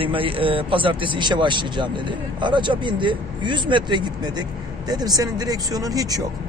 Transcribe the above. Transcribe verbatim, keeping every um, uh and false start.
E, pazartesi işe başlayacağım dedi. Araca bindi. yüz metre gitmedik. Dedim senin direksiyonun hiç yok.